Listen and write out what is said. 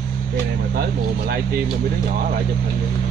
Cây này mà tới mùa mà livestream mà mấy đứa nhỏ lại chụp hình.